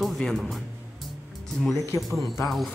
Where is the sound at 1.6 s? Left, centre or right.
Centre.